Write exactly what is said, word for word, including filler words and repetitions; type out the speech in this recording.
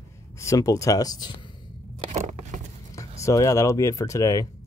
Simple test. So yeah, that'll be it for today.